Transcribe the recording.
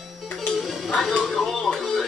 I go to all.